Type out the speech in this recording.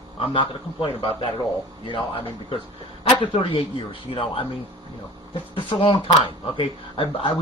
I'm not going to complain about that at all. You know, I mean, because after 38 years, you know, I mean, you know, that's a long time, okay? I